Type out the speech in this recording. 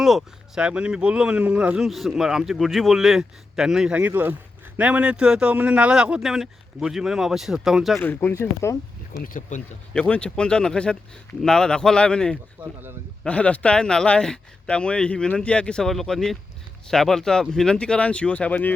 बोललो साहेबांनी, मी बोललो म्हणे. मग अजून आमचे गुरुजी बोलले, त्यांनी सांगितलं नाही म्हणे, तो म्हणे नाला दाखवत नाही म्हणे. गुरुजी म्हणे माबाशी 57चा, 1957. 1956. 1956चा नकाशात नाला दाखवला आहे म्हणे, रस्ता आहे, नाला आहे. त्यामुळे ही विनंती आहे की सर्व लोकांनी साहेबांचा विनंती करा आणि शिव साहेबांनी.